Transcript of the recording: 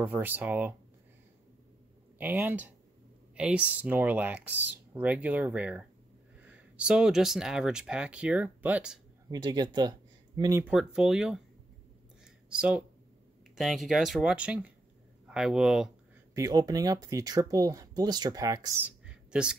Reverse Holo. And a Snorlax, regular rare. So just an average pack here, but we did get the mini portfolio. So thank you guys for watching. I will be opening up the triple blister packs this